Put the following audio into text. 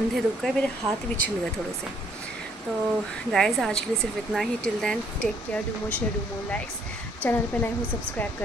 कंधे दुख गए, मेरे हाथ भी छिल गए थोड़े से। तो गाइस आज के लिए सिर्फ इतना ही। Till then take care, do more share, do more likes. Channel पे नए हो सब्सक्राइब कर।